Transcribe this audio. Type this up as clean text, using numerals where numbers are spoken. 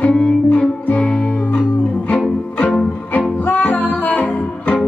La la la.